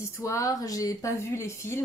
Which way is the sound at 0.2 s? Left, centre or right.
Left.